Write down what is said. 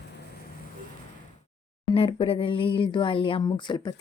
ಎನ್ಆರ್ಪುರದಲ್ಲಿ ಇಳಿದು ಅಲ್ಲಿ ಅಮ್ಮಗೆ ಸ್ವಲ್ಪ.